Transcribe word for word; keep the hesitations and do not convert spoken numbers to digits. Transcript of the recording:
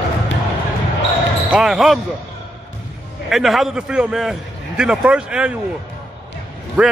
All right, Hamza. And the how does it feel, man? Getting the first annual Red.